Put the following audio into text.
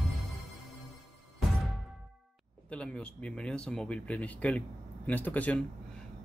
¿Qué tal amigos? Bienvenidos a Mobile Play Mexicali. En esta ocasión